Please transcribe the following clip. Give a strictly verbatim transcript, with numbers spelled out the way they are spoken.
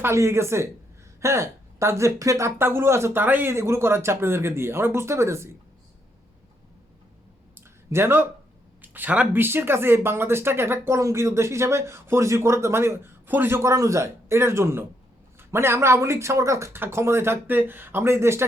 পালিয়ে গেছে, হ্যাঁ, তার যে ফেত আত্মাগুলো আছে তারাই এগুলো করাচ্ছে আপনাদেরকে দিয়ে। আমরা বুঝতে পেরেছি যেন সারা বিশ্বের কাছে এই বাংলাদেশটাকে একটা কলঙ্কিত দেশ হিসাবে পরিচয় করতে, মানে পরিচয় করানো যায় এটার জন্য। মানে আমরা আওয়ামী লীগ সরকার ক্ষমতায় থাকতে আমরা এই দেশটা।